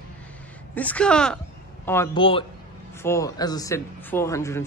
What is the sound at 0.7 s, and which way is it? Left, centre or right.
A man's voice, centre.